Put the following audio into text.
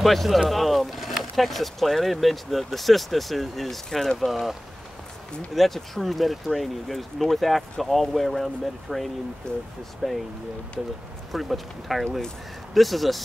Questions? A Texas plant. I didn't mention the cistus is kind of that's a true Mediterranean. It goes North Africa all the way around the Mediterranean to Spain. You know, does a pretty much entire loop. This is a